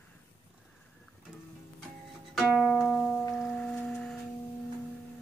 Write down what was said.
(no speech)